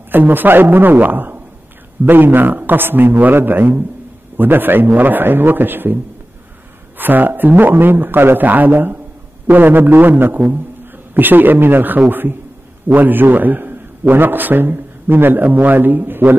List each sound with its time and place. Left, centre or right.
0.1 s a man's voice: right
7.0 s a man's voice: right